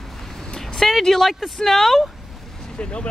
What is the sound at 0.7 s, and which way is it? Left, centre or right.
Speech, centre.